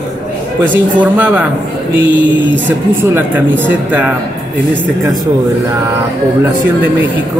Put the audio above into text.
Pues informaba y se puso la camiseta, en este caso de la población de México.